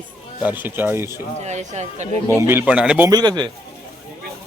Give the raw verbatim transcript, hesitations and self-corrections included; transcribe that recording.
चारशे चाळीस. बोंबील पण. आणि बोंबील कसे?